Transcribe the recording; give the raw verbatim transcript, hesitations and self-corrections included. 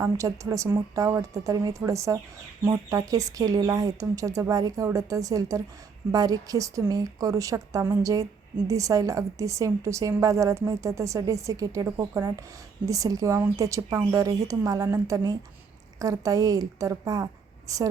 आमच्यात थोडंसं मोठं आवडतं, तर मी थोडंसं मोठा खीस केलेला आहे. तुमच्यात जर बारीक आवडत असेल तर बारीक खीस तुम्ही करू शकता, म्हणजे दिसायला अगदी same to same बाजारात मिळतं तसं डेसिकेटेड कोकोनट दिसेल किंवा मग त्याची पावडरही तुम्हाला नंतरनी करता येईल. तर पहा, सर्व.